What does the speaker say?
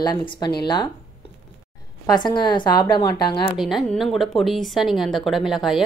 நல்லா மிக்ஸ் பண்ணிடலாம். பசங்க சாப்பிட மாட்டாங்க அப்படின்னா இன்னும் கூட பொடிசாக நீங்கள் அந்த குடமிளகாயை